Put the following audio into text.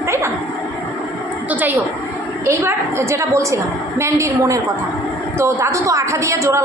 তাই না? তো যাই হোক, এইবার যেটা বলছিলাম ম্যান্ডির মনের কথা। তো দাদু তো আঠা দিয়ে জোড়া।